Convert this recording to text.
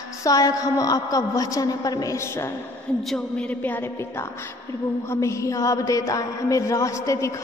सहायक हम आपका वचन है परमेश्वर, जो मेरे प्यारे पिता प्रभु हमें हियाव देता है, हमें रास्ते दिखा।